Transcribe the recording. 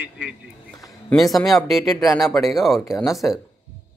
Means हमें updated रहना पड़ेगा और क्या ना सर।